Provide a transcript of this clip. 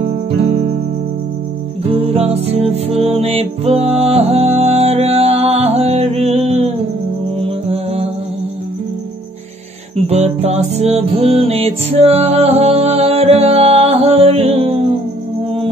गुराँस फुल्ने पहराहरूमा, बतास भुल्ने छहराहरूमा।